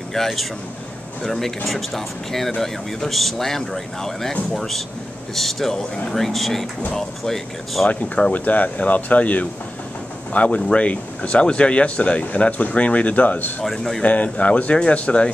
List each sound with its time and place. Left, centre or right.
0.1 s speech: centre
8.3 s speech: left
13.7 s speech: centre
14.0 s speech: left